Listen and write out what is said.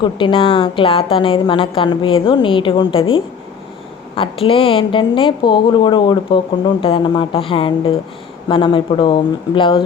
కుట్టిన క్లాత్ అనేది మనకు కనిపించదు, నీట్గా ఉంటుంది. అట్లే ఏంటంటే పోగులు కూడా ఊడిపోకుండా ఉంటుంది అన్నమాట. హ్యాండ్ మనం ఇప్పుడు బ్లౌజ్.